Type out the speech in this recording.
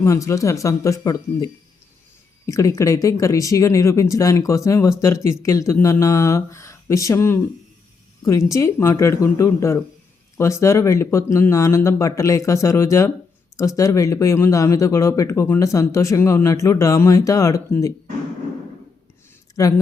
మనసులో చాలా సంతోషపడుతుంది. ఇక్కడైతే ఇంకా రిషిగా నిరూపించడానికి కోసమే వసుధార తీసుకెళ్తుందన్న విషయం గురించి మాట్లాడుకుంటూ ఉంటారు. వసుధార వెళ్ళిపోతుందన్న ఆనందం పట్టలేక సరోజ వసుధార వెళ్ళిపోయే ముందు ఆమెతో గొడవ పెట్టుకోకుండా సంతోషంగా ఉన్నట్లు డ్రామా అయితే ఆడుతుంది. రంగా.